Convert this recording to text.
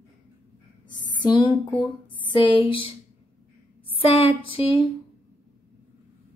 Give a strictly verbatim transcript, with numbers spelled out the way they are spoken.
cinco, seis, sete.